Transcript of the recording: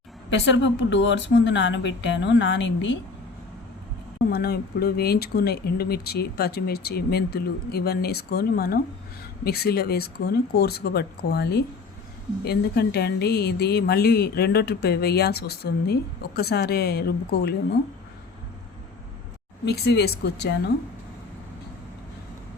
పెసరపప్పు 2 అవర్స్ ముందు నానబెట్టాను, నానింది. మనం ఇప్పుడు వేయించుకునే ఎండుమిర్చి, పచ్చిమిర్చి, మెంతులు ఇవన్నీ వేసుకొని మనం మిక్సీలో వేసుకొని కోర్సుగా పట్టుకోవాలి. ఎందుకంటే అండి ఇది మళ్ళీ రెండో ట్రిప్ వేయాల్సి వస్తుంది, ఒక్కసారే రుబ్బుకోలేము. మిక్సీ వేసుకొచ్చాను.